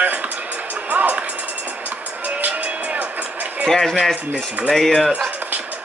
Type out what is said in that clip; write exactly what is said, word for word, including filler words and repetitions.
Cash Nasty missing layups.